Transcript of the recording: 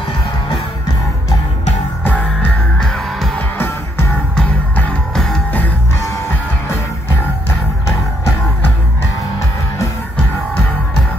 (no speech)